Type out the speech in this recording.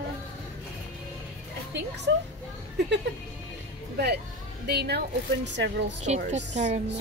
I think so. But they now open several stores. KitKat caramel.